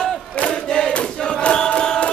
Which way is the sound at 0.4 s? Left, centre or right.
Left.